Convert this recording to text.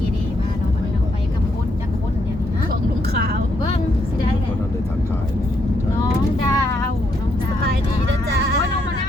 เด้มาเนาะบัดนี้เนาะ ไปกับคนจักคนเดี๋ยวนี้นะ ของลุงขาว เบิ่งสิได้แหละ บ่ทันได้ทักทายเลย น้องดาว น้องดาว สบายดีเด้อจ้า โอ้ย น้องมะน